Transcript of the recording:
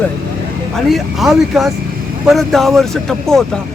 आहे आणि हा विकास परत 10 वर्ष ठप्प होता.